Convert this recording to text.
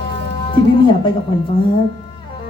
ที่พี่ไม่อยากไปกับขวัญฟ้า